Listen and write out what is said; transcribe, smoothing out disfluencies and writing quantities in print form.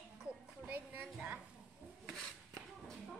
これなんだ？